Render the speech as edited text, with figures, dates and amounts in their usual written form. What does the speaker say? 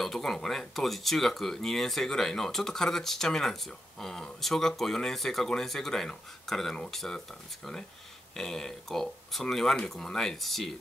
男の子ね、当時中学2年生ぐらいのちょっと体ちっちゃめなんですよ。小学校4年生か5年生ぐらいの体の大きさだったんですけどね、こうそんなに腕力もないですし。